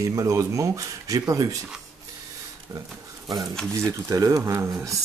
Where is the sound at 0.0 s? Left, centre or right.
Right.